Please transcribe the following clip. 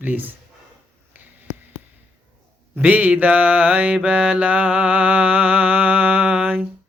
Please. বিদায় বেলায়।